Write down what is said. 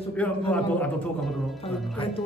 いや、もうあと10日ほどの。はい。